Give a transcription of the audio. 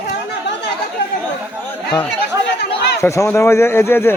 হ্যাঁ, সমাধান হয়েছে। এই যে।